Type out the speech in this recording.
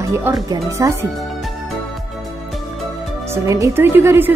Organisasi. Selain itu juga.